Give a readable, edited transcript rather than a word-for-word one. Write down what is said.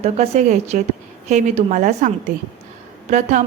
कसे घ्यायचेत हे मी तुम्हाला सांगते. प्रथम.